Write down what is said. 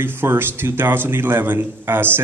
1st, 2011,